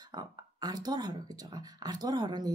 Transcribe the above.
10 дугаар хороо гэж байгаа. 10 дугаар хорооны.